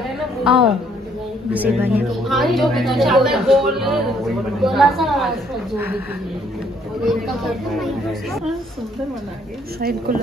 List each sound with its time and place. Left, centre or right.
0.5 s a woman's voice: centre
7.1 s a woman's voice: centre
9.8 s speech: right